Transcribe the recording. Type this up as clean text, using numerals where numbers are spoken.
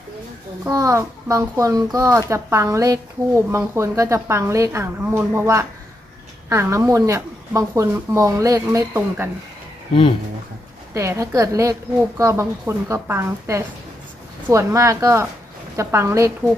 ก็บางคนก็จะปังเลขธูปบางคนก็จะปังเลขอ่างน้ำมนต์เพราะว่าอ่างน้ำมนต์เนี่ย บางคนมองเลขไม่ตรงกัน อืม แต่ถ้าเกิดเลขธูปก็บางคนก็ปัง แต่ส่วนมากก็จะปังเลขธูป